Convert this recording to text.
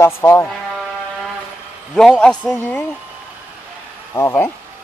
La sphère. Ils ont essayé, en vain.